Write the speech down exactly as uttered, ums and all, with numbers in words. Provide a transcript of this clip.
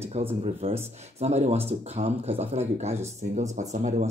Pentacles in reverse. Somebody wants to come because I feel like you guys are singles, but somebody wants